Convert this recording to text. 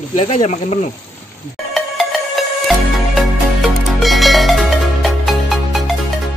Lihat aja makin penuh.